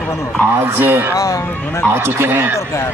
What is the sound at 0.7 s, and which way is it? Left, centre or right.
Speech, right.